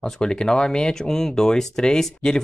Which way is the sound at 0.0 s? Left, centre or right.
Centre.